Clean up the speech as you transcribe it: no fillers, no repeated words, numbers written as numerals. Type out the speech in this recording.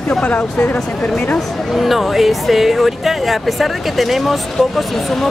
Para ustedes las enfermeras? No, ahorita a pesar de que tenemos pocos insumos